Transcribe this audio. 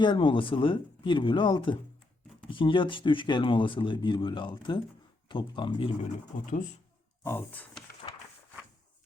Gelme olasılığı 1 bölü 6. İkinci atışta 3 gelme olasılığı 1 bölü 6. Toplam 1 bölü 36.